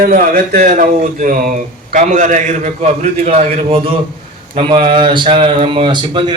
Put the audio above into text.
ಏನು ಅಗತ್ಯ ನಾವು ಕಾಮಗಾರಿ ಆಗಿರಬೇಕು, ಅಭಿವೃದ್ಧಿಗಳಾಗಿರ್ಬೋದು, ನಮ್ಮ ಸಿಬ್ಬಂದಿ.